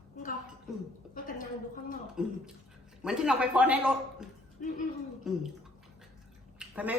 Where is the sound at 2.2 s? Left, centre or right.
Centre.